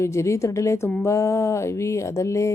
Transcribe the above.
ಜರಿ ಥ್ರೆಡಲ್ಲೇ ತುಂಬ ಹೆವಿ, ಅದಲ್ಲೇ.